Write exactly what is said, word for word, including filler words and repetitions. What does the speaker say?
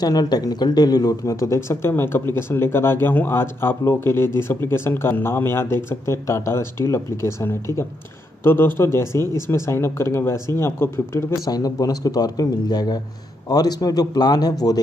Channel technical daily लूट में। तो देख सकते हैं मैं एक एप्लीकेशन लेकर आ गया हूं आज आप लोगों के लिए, जिस एप्लीकेशन का नाम यहाँ देख सकते हैं टाटा स्टील एप्लीकेशन है, ठीक है। तो दोस्तों जैसे ही इसमें साइन अप करेंगे वैसे ही आपको फिफ्टी रुपये sign up bonus के तौर पे मिल जाएगा। और इसमें जो प्लान है वो देख।